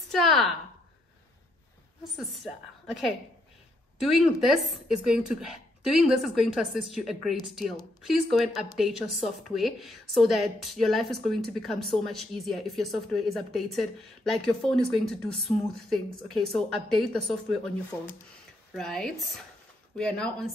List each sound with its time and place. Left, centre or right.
0.1 s a woman's voice: centre
4.0 s a woman's voice: centre
18.7 s a woman's voice: centre